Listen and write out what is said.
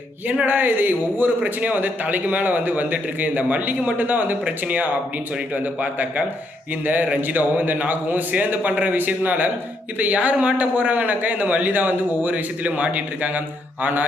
என்னடா இது ஒவ்வொரு பிரச்சனையும் வந்து தலைக்கு மேலே வந்து வந்துட்டு இருக்கு, இந்த மல்லிக்கு மட்டும்தான் வந்து பிரச்சனையா அப்படின்னு சொல்லிட்டு வந்து பார்த்தாக்கா இந்த ரஞ்சிதாவும் இந்த நாகுவும் சேர்ந்து பண்ணுற விஷயத்தினால இப்போ யார் மாட்ட போகிறாங்கனாக்கா இந்த மல்லி தான் வந்து ஒவ்வொரு விஷயத்துலையும் மாட்டிட்டு இருக்காங்க. ஆனால்